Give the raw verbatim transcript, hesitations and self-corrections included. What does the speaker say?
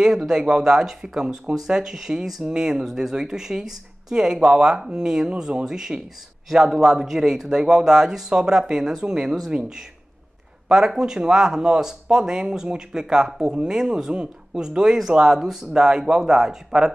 Da igualdade, ficamos com sete x menos dezoito x, que é igual a menos onze x. Já do lado direito da igualdade, sobra apenas o menos vinte. Para continuar, nós podemos multiplicar por menos um os dois lados da igualdade, para